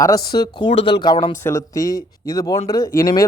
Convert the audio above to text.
அரசு கூடுதல் கவனம் செலுத்தி இதுபோன்று இனிமேல்.